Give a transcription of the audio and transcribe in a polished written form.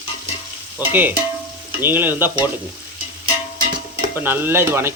Okay, நீங்களும் இருந்தால் போட்டுக்கங்க. இப்போ நல்லா இது வணக்கி.